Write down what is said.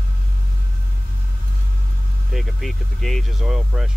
Take a peek at the gauges, oil pressure.